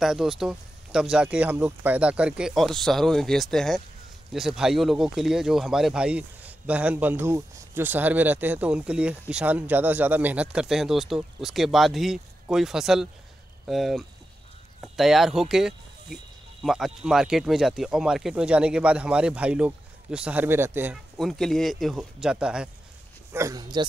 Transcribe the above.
है दोस्तों, तब जाके हम लोग पैदा करके और शहरों में भेजते हैं। जैसे भाइयों लोगों के लिए, जो हमारे भाई बहन बंधु जो शहर में रहते हैं, तो उनके लिए किसान ज़्यादा से ज़्यादा मेहनत करते हैं दोस्तों। उसके बाद ही कोई फसल तैयार होके मार्केट में जाती है और मार्केट में जाने के बाद हमारे भाई लोग जो शहर में रहते हैं उनके लिए ये हो जाता है। जैसे।